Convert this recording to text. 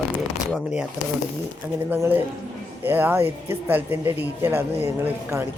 വിചാരിച്ചു. അങ്ങനെ യാത്ര തുടങ്ങി. അങ്ങനെ ഞങ്ങൾ ആ എത്തിയ സ്ഥലത്തിന്റെ ഡീറ്റെയിലാണ് ഞങ്ങൾ.